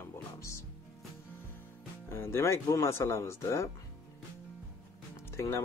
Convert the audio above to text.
Bo'lamiz. Demak, bu masalamizda tenglama.